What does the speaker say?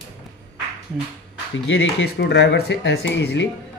तो ये देखिए स्क्रू ड्राइवर से ऐसे इजीली।